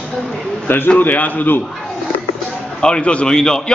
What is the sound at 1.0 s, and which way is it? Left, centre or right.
Speech, left.